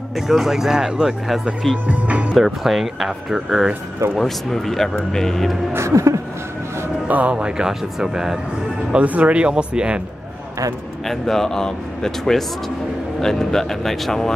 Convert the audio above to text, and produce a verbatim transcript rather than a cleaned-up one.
It goes like that. Look, it has the feet. They're playing After Earth, the worst movie ever made. Oh my gosh, it's so bad. Oh, this is already almost the end. And and the um the twist and the M. Night Shyamalan.